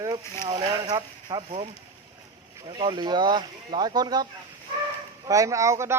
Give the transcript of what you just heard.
มาเอาแล้วนะครับ ครับผม แล้วก็เหลือหลายคนครับ ใครมาเอาก็ได้